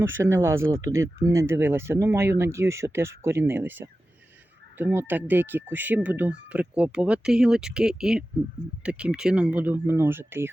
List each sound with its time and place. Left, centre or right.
0.0 s speech: centre